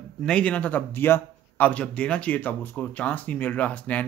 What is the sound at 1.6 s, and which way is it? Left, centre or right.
Speech, left.